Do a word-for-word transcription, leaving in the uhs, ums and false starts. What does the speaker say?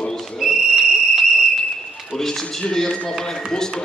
Loswerden. Und ich zitiere jetzt mal von einem Post von